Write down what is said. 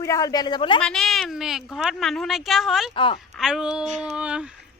অসুবিধা হ'ল বিয়ালৈ যাবলৈ? মানে ঘৰত মানুহ নাইকিয়া হ'ল। আৰু।